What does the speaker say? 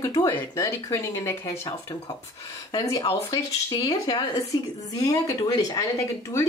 Geduld, ne? Die Königin der Kelche auf dem Kopf. Wenn sie aufrecht steht, ja, ist sie sehr geduldig. Eine der geduldigsten.